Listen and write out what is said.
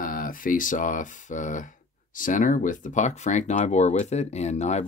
Face-off center with the puck. Frank Nighbor with it, and